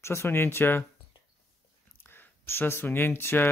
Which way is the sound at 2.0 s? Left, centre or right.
Left.